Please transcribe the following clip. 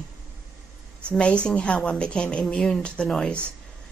It's amazing how one became immune to the noise.